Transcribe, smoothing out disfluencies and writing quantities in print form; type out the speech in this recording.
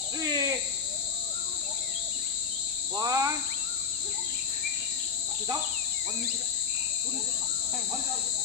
3, 1, down. 1 minute. 2 minutes.